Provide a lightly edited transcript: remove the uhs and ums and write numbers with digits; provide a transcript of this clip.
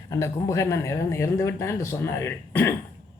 அந்த கும்பகர்ணன் இறந்து விட்டான் என்று சொன்னார்கள்.